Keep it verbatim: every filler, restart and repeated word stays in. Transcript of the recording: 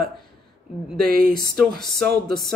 They still sell the